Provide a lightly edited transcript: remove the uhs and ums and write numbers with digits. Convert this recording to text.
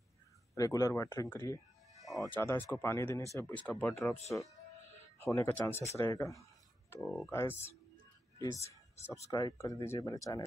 Regular watering करिए और ज़्यादा इसको पानी देने से इसका बड ड्रॉप्स होने का चांसेस रहेगा। तो guys please subscribe कर दीजिए मेरे चैनल।